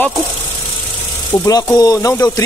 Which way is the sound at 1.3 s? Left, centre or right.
Left.